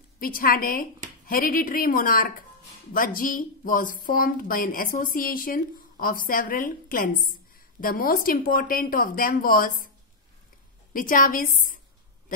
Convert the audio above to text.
Which had a hereditary monarch, Vajji, was formed by an association of several clans. The most important of them was Lichavis. The